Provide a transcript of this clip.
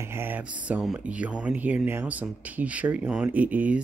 I have some yarn here now, some t-shirt yarn. It is